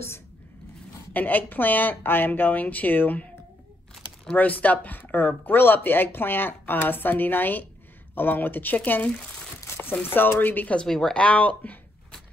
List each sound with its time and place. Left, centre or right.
1.1 s speech: left
4.4 s speech: left
10.9 s speech: centre
11.2 s speech: left